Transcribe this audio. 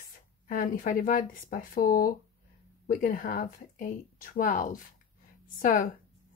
And if I divide this by 4, we're going to have a 12. So